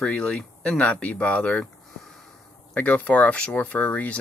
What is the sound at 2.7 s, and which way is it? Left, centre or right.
Speech, centre.